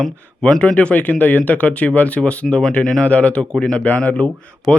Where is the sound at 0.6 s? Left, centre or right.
Left.